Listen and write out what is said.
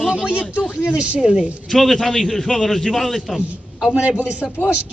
Мої тухлі лишили. Що ви там, що ви роздівались там? А в мене були сапожки.